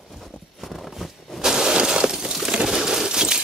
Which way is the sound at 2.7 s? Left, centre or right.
Centre.